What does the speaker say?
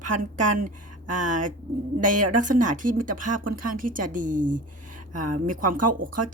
พันธ์กัน ในลักษณะที่มิตรภาพค่อนข้างที่จะดี มีความเข้าอกเข้า